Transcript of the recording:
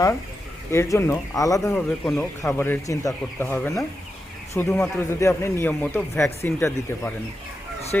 আর এর জন্য আলাদাভাবে কোনো খাবারের চিন্তা করতে হবে না, শুধুমাত্র যদি আপনি নিয়ম মতো ভ্যাকসিনটা দিতে পারেন। সে।